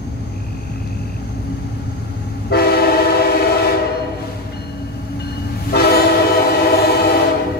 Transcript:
(no speech)